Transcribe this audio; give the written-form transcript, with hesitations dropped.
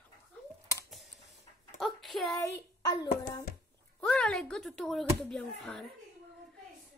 Ok, allora, ora leggo tutto quello che dobbiamo fare.